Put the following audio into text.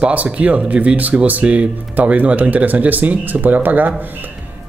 Espaço aqui, ó, de vídeos que você talvez não é tão interessante assim, você pode apagar.